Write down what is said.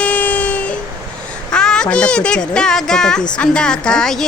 పండగ వచ్చారు, ఫోటో తీసుకున్నారు. అందాక.